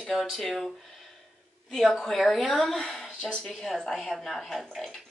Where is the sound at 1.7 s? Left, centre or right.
Centre.